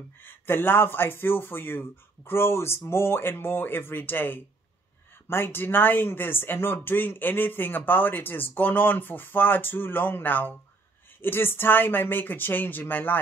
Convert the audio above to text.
The love I feel for you grows more and more every day. My denying this and not doing anything about it has gone on for far too long now. It is time I make a change in my life.